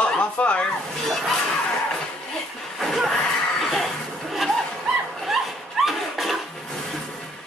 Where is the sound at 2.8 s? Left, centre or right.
Centre.